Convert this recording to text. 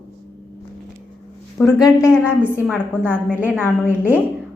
ಹುರ್ಗಡ್ಲೆ ಎಲ್ಲ ಬಿಸಿ ಮಾಡ್ಕೊಂಡಾದ್ಮೇಲೆ ನಾನು ಇಲ್ಲಿ